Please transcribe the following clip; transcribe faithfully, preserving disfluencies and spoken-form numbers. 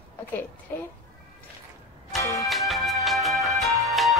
Okej, tre, två.